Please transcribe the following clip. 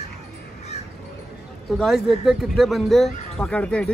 तो गाइस देखते हैं कितने बंदे पकड़ते हैं।